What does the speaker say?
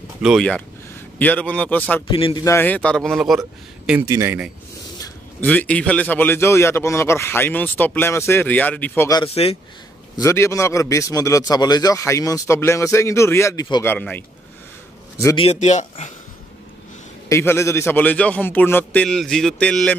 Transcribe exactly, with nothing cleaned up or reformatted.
ল' ইয়াৰ ইয়াৰ আপোনালোকৰ চাৰ্ক ফিন এণ্টিনা আহে, তাৰ আপোনালোকৰ এণ্টিনাই নাই। যদি এইফালে চাবলৈ যাওঁ, ইয়াত আপোনালোকৰ হাই mount stop lamp আছে, ৰিয়াৰ ডিফগাৰ আছে। যদি আপোনালোকৰ বেছ মডেলত চাবলৈ যাওঁ, হাই mount stop lamp আছে, কিন্তু ৰিয়াৰ ডিফগাৰ নাই। যদি এতিয়া এইফালে যদি চাবলৈ যাওঁ, সম্পূৰ্ণ তেল, যিটো তেল লেম্প।